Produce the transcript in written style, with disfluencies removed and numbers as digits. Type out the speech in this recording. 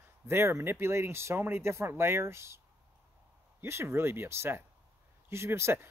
They are manipulating so many different layers. You should really be upset. You should be upset.